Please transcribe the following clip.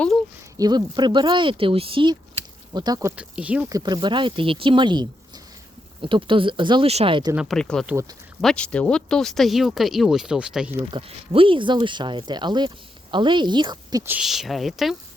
І ви прибираєте усі, отак от гілки прибираєте, які малі. Тобто залишаєте, наприклад, от, бачите, от товста гілка і ось товста гілка. Ви їх залишаєте, але їх підчищаєте.